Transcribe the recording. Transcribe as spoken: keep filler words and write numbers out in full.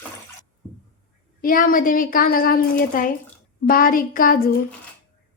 यामध्ये मी कांदा घालून घेत आहे, बारीक काजू.